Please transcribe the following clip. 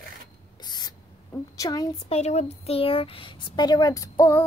Giant spider web there, spider webs all